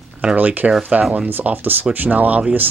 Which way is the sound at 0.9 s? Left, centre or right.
Right.